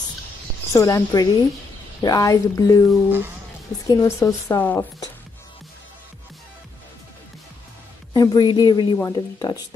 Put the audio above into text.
So damn pretty. Her eyes are blue. The skin was so soft. I really, really wanted to touch